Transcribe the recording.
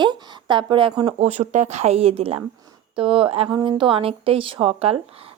তারপরে এখন ওষুধটা খাইয়ে দিলাম। তো এখন কিন্তু অনেকটাই সকাল।